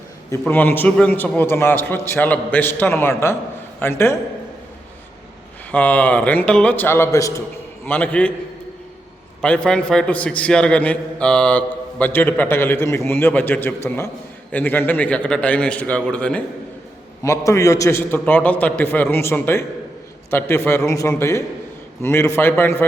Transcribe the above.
ఇప్పుడు మనం చూపించబోతున్న హాస్టల్ చాలా బెస్ట్ అనమాట. అంటే రెంటల్లో చాలా బెస్ట్. మనకి 5.5 to 6 CR కానీ బడ్జెట్ పెట్టగలిగితే, మీకు ముందే బడ్జెట్ చెప్తున్నా, ఎందుకంటే మీకు ఎక్కడ టైం వేస్ట్ కాకూడదని. మొత్తం ఇవి వచ్చేసి టోటల్ 35 రూమ్స్ ఉంటాయి. 35 రూమ్స్ ఉంటాయి. మీరు 5.5.